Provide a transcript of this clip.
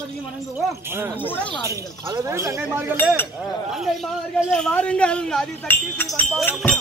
வணங்குவோம். அன்புடன் வாருங்கள். அதாவது தங்கைமார்களே, தங்கைமார்களே வாருங்கள். அதிசக்தி சிவன்.